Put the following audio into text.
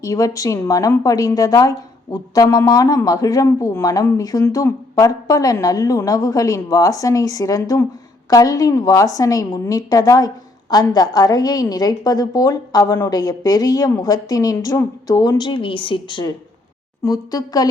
இவற்றின் மணம் படிந்ததாய் உத்தமமான மகிழம்பூ மணம் மிகுந்தும் பற்பல நல்லுணவுகளின் வாசனை சிறந்தும் கள்ளின் வாசனை முன்னிட்டதாய் அந்த அறையை நிறைப்பதுபோல் அவனுடைய பெரிய முகத்தினின்றும் தோன்றி வீசிற்று. முத்துக்களின்.